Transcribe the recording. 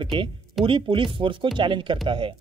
के पूरी police force को चैलेंज करता है।